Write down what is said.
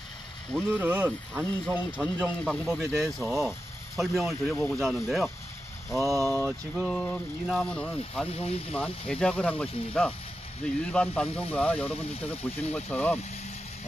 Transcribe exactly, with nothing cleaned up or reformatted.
오늘은 반송 전정 방법에 대해서 설명을 드려보고자 하는데요. 어, 지금 이 나무는 반송이지만 개작을 한 것입니다. 그래서 일반 반송과 여러분들께서 보시는 것처럼